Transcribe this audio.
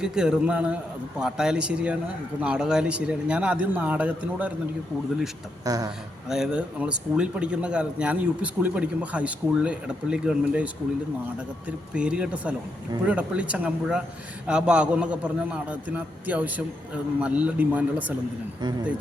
കയറുന്നതാണ്. അത് പാട്ടായാലും ശരിയാണ്, ഇപ്പോൾ നാടകമായാലും ശരിയാണ്. ഞാൻ ആദ്യം നാടകത്തിനോടായിരുന്നു എനിക്ക് കൂടുതൽ ഇഷ്ടം. അതായത് നമ്മൾ സ്കൂളിൽ പഠിക്കുന്ന കാലത്ത്, ഞാൻ UP സ്കൂളിൽ പഠിക്കുമ്പോൾ ഹൈസ്കൂളിൽ ഇടപ്പള്ളി ഗവൺമെൻറ് ഹൈസ്കൂളിൽ നാടകത്തിന് പേര് കേട്ട സ്ഥലമാണ്. ഇപ്പോഴും ഇടപ്പള്ളി ചങ്ങമ്പുഴ ആ ഭാഗം എന്നൊക്കെ പറഞ്ഞാൽ നാടകത്തിന് അത്യാവശ്യം നല്ല ഡിമാൻഡുള്ള സ്ഥലം തന്നെയാണ്. പ്രത്യേകിച്ച്.